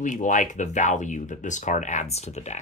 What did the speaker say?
Like the value that this card adds to the deck.